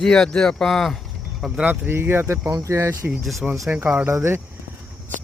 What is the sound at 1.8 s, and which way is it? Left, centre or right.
Speech, right.